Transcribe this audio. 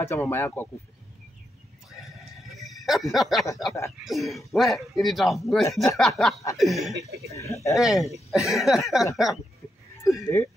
Acha mama yako akufe. We, ili tough. Eh. Eh?